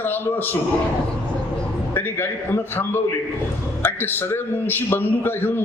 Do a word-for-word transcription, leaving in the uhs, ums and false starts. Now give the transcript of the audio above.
आलो असू. त्यांनी गाडी पुन्हा थांबवली आणि ते सगळे मुंशी बंदुका घेऊन.